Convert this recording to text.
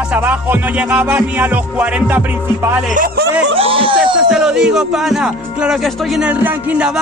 Abajo, no llegaba ni a los 40 principales. Esto te lo digo, pana. Claro que estoy en el ranking de abajo.